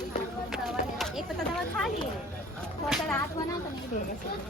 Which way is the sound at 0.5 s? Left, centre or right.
Centre.